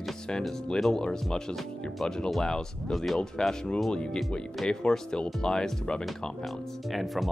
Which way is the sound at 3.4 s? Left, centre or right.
Left.